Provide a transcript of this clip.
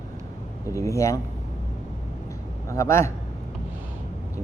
อยู่ดีมีแฮง มาครับ มา